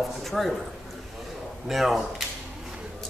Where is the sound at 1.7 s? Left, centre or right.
Centre.